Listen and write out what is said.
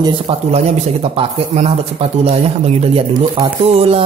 Jadi spatulanya bisa kita pakai. Mana buat spatulanya? Bang Yuda lihat dulu. Spatula.